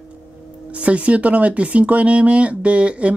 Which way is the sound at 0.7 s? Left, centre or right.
Right.